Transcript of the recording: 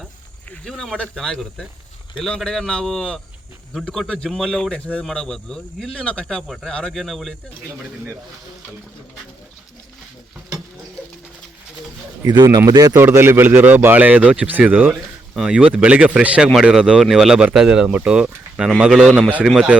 ಜೀವನ ಮಾಡೋಕ್ಕೆ ಚೆನ್ನಾಗಿರುತ್ತೆ. ಎಲ್ಲೊಂದು ಕಡೆಗೆ ನಾವು ದುಡ್ಡು ಕೊಟ್ಟು ಜಿಮ್ಮಲ್ಲಿ ಹೋಗ್ಬಿಟ್ಟು ಎಕ್ಸರ್ಸೈಸ್ ಮಾಡೋ ಬದಲು ಇಲ್ಲಿ ನಾವು ಕಷ್ಟಪಟ್ಟರೆ ಆರೋಗ್ಯನ ಉಳಿಯುತ್ತೆ. ಇಲ್ಲಿ ಮಾಡಿದ್ದೀನಿ ನೀರು ಸ್ವಲ್ಪ. ಇದು ನಮ್ಮದೇ ತೋಟದಲ್ಲಿ ಬೆಳೆದಿರೋ ಬಾಳೆ ಇದು, ಚಿಪ್ಸ್ ಇದು. ಇವತ್ತು ಬೆಳಿಗ್ಗೆ ಫ್ರೆಶ್ ಆಗಿ ಮಾಡಿರೋದು. ನೀವೆಲ್ಲ ಬರ್ತಾ ಇದ್ದೀರ ಅಂದ್ಬಿಟ್ಟು ನನ್ನ ಮಗಳು, ನಮ್ಮ ಶ್ರೀಮತಿ.